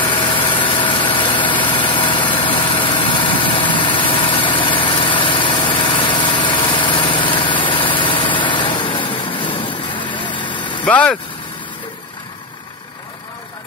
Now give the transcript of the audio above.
बस।